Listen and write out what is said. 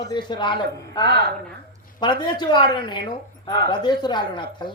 ప్రదేశరాలు ప్రదేశవాడు నేను, ప్రదేశరాలు నా తల్లి.